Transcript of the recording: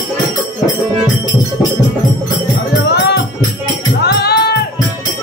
अरे वाह।